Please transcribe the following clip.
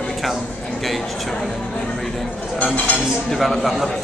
We can engage children in reading and develop that love of